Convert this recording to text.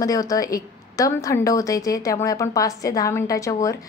होतं, एकदम थंड होतं इथे, त्यामुळे आपण 5 ते 10 मिनिटाच्या वर.